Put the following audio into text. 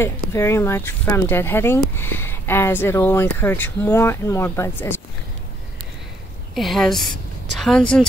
Very much from deadheading, as it'll encourage more and more buds. As it has tons and